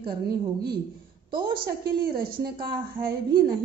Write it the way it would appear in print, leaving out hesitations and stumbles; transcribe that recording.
करनी होगी। तो शकीली रचने का है भी नहीं।